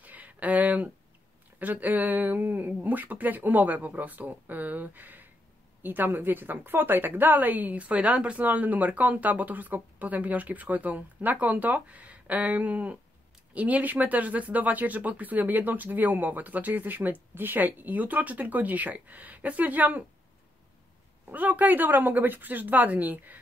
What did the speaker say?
Że musi podpisać umowę po prostu. I tam, wiecie, tam kwota i tak dalej, i swoje dane personalne, numer konta, bo to wszystko potem pieniążki przychodzą na konto. I mieliśmy też zdecydować się, czy podpisujemy jedną czy dwie umowy. To znaczy jesteśmy dzisiaj i jutro, czy tylko dzisiaj. Ja stwierdziłam, że okej, dobra, mogę być przecież 2 dni.